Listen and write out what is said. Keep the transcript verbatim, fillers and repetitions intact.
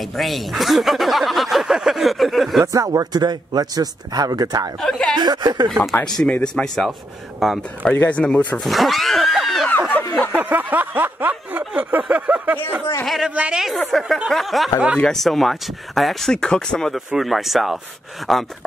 Brain. Let's not work today. Let's just have a good time. Okay. Um, I actually made this myself. Um, are you guys in the mood for Here for a head of lettuce? I love you guys so much. I actually cooked some of the food myself. Um,